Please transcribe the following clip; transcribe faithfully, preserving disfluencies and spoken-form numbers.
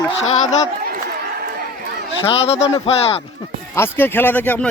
Shahadat, Shahadat on fire. আজকে খেলা দেখে আপনার।